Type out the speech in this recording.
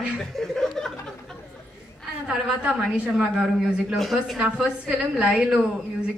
And తర్వాత మణి శర్మ గారు మ్యూజిక్లో నా ఫస్ట్ ఫిలిం లైలో మ్యూజిక్.